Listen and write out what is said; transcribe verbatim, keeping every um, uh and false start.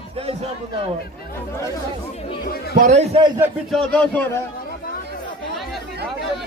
Neyse bunlar var. Parayı sayacak bir çağdan sonra.